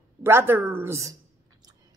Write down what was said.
Brothers.